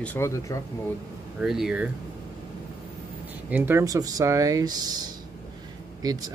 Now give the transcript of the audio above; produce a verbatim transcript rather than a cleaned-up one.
You saw the truck mode earlier. In terms of size, it's